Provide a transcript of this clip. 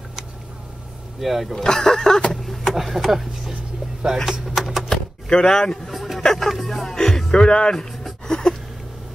Yeah, go with that. Thanks. Go down. Go down.